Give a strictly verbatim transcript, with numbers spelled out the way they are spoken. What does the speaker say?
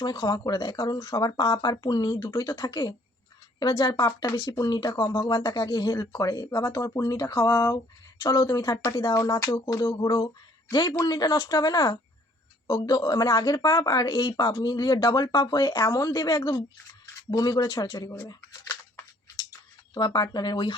সময় ক্ষমা করে দেয়, কারণ সবার পাপ আর পুণ্যি দুটোই তো থাকে। এবার যার পাপটা বেশি পুণ্যিটা কম, ভগবান তাকে আগে হেল্প করে, বাবা তোমার পুণ্যিটা খাওয়াও, চলো তুমি থার্ড পার্টি দাও, নাচো, কোদো, ঘোরো। যেই পুণ্যিটা নষ্ট হবে না, একদম মানে আগের পাপ আর এই পাপ মিলিয়ে ডাবল পাপ হয়ে এমন দেবে একদম বমি করে ছড়াছড়ি করবে তোমার পার্টনারের ওই।